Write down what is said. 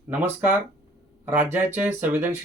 नमस्कार. राज्याचे संवेदनशील.